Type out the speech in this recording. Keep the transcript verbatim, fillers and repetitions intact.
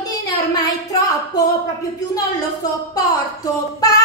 Ormai troppo, proprio più non lo sopporto.